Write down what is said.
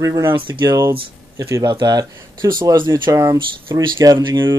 3 Renounce the Guilds, iffy about that. 2 Selesnya Charms, 3 Scavenging